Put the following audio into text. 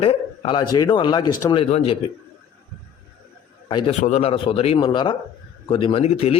అలా చేయడం అల్లాకి ఇష్టం లేదు అని చెప్పి. అయితే సోదరులారా, సోదరీమణులారా, కొద్దిమందికి.